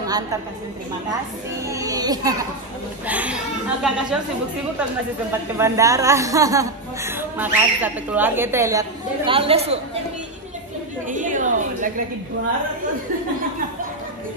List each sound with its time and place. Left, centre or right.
1.7 s a woman's voice: centre
5.6 s a woman's voice: centre
11.1 s a woman's voice: right